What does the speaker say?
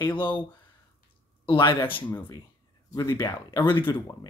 Halo live action movie really badly. A really good one,